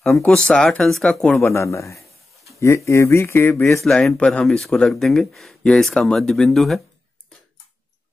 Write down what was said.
हमको 60 अंश का कोण बनाना है। ये AB के बेस लाइन पर हम इसको रख देंगे, यह इसका मध्य बिंदु है।